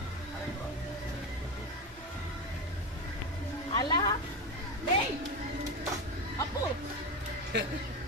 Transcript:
അല്ല, ഡേയ് അപ്പു.